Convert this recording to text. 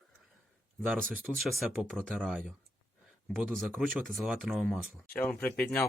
Зараз ось тут ще все попротираю. Буду закручувати, заливати нове масло. Ще вам припідняв.